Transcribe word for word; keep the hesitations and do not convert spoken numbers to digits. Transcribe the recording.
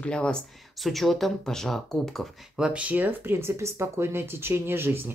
Для вас с учетом пажа кубков. Вообще, в принципе, спокойное течение жизни.